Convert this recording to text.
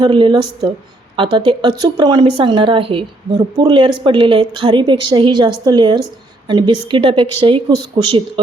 ठरलेलं असतं. आता ते अचूक प्रमाण मी सांगणार आहे. भरपूर लेयर्स पडलेले आहेत, खारीपेक्षाही जास्त लेयर्स आणि बिस्किटापेक्षाही खुसखुशीत.